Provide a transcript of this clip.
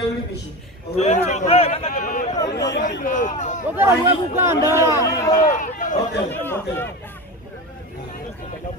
Lulimi ki? Okay.